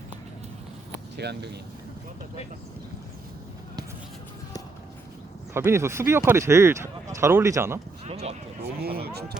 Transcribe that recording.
재간둥이. 다빈이 저 수비 역할이 제일 잘 어울리지 않아? 그런 것 같아. 너무 침착.